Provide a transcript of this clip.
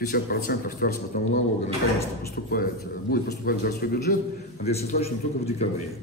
50% транспортного налога наконец-то будет поступать в городской бюджет, Андрей Станиславович, только в декабре.